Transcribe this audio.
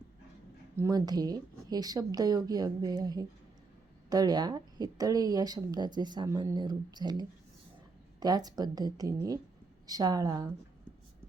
मध्ये हे शब्दयोगी अव्यय आहे. तळ्या हे तळे या शब्दाचे सामान्य रूप झाले. त्याच पद्धतीने शाळा.